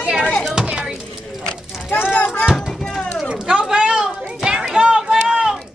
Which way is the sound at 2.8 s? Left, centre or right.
Centre.